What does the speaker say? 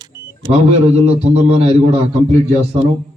రాబోయే రోజుల్లో తొందరలోనే అది కూడా కంప్లీట్ చేస్తాను.